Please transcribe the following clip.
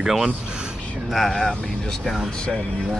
Going? Nah, I mean just down 71.